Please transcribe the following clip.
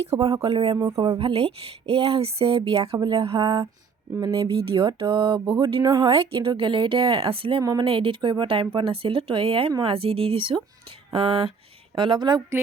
খবৰ সকলোৰে? মোৰ খবৰ ভালেই। এয়া হৈছে বিয়া খাবলৈ অহা মানে ভিডিঅ'। তো বহুত দিনৰ হয়, কিন্তু গেলেৰীতে আছিলে, মই মানে এডিট কৰিব টাইম পোৱা নাছিলোঁ। তো এয়াই মই আজি দি দিছোঁ অলপ অলপ ক্লিপ।